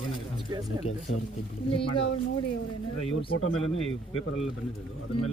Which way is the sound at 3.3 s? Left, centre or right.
Left.